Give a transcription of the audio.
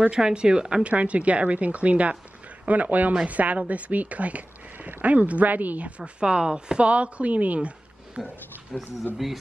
I'm trying to get everything cleaned up. I'm going to oil my saddle this week. I'm ready for fall. Fall cleaning. This is a beast.